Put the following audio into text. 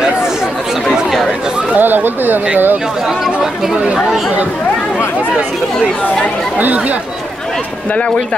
That's somebody's carriage. Ahora la vuelta y ya no la otra. Let's go see the police. Vení, Lucía. Da la vuelta.